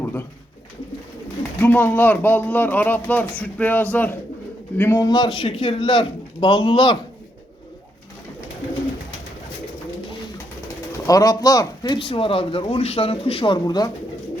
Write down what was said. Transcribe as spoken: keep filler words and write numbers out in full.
Burada. Dumanlar, ballılar, Araplar, süt beyazlar, limonlar, şekerliler, ballılar. Araplar hepsi var abiler. on üç tane kuş var burada.